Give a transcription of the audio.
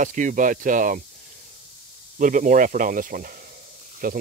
Rescue, but a little bit more effort on this one. Doesn't